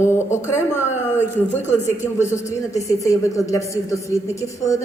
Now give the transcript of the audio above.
Окремо виклик, з яким ви зустрінетеся, і це є виклик для всіх дослідників.